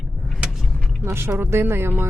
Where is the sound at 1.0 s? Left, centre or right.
Right.